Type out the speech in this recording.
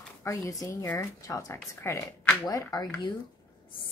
Are using your child tax credit. What are you